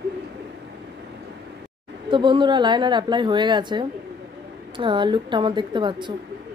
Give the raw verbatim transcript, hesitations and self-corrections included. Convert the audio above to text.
তো বন্ধুরা, liner apply হয়ে গেছে, লুকটা আমার দেখতে পাচ্ছ।